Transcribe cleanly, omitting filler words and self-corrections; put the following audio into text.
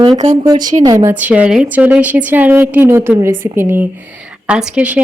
Welcome করছি নাইমাত শেয়ারে। চলে এসেছি আরও একটি নতুন রেসিপি নিয়ে। আজকে।